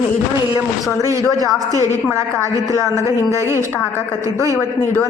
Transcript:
ಇದನ್ನು ಇಲ್ಲೇ ಮುಗಿಸೋಂದ್ರೆ ವಿಡಿಯೋ ಜಾಸ್ತಿ ಎಡಿಟ್ ಮಾಡೋಕೆ ಆಗಿತ್ತಿಲ್ಲ ನನಗೆ, ಹಿಂಗಾಗಿ ಇಷ್ಟ ಹಾಕಕತ್ತಿದ್ದು. ಇವತ್ತಿನ ವಿಡಿಯೋ.